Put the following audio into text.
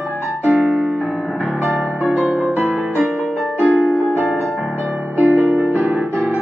(no speech)